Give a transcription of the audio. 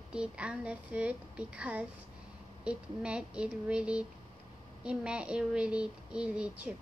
Did on the food because it made it really easy to.